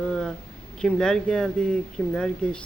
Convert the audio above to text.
Kimler geldi, kimler geçti.